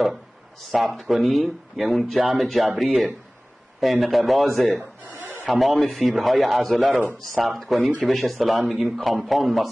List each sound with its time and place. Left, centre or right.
0.7 s a man's voice: centre
5.0 s chuckle: right
5.5 s a man's voice: centre
6.9 s a man's voice: right
7.2 s a man's voice: centre